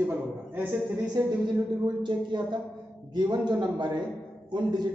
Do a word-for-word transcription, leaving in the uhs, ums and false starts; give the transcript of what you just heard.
होगा। ऐसे थ्री से divisibility rule check किया था, गिवन जो नंबर है उन डिजिट।